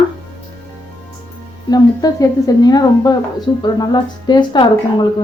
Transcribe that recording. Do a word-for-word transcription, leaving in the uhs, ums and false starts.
இல்லை முட்டை சேர்த்து செஞ்சிங்கன்னா ரொம்ப சூப்பர், நல்லா டேஸ்ட்டாக இருக்கும் உங்களுக்கு.